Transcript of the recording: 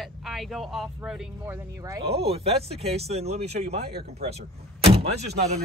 I go off-roading more than you, right? Oh, if that's the case, then let me show you my air compressor. Mine's just not under.